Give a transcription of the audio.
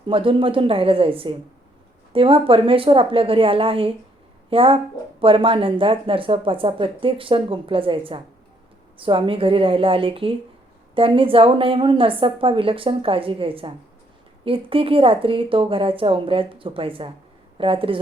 मधूनमधून राहायला जायचे. तेव्हा परमेश्वर आपल्या घरी आला आहे ह्या परमानंदात नरसप्पाचा प्रत्येक क्षण गुंफला जायचा. स्वामी घरी राहायला आले की त्यांनी जाऊ नये म्हणून नरसप्पा विलक्षण काळजी घ्यायचा. इतकी की रात्री तो घराच्या उंबऱ्यात झोपायचा. रात्री.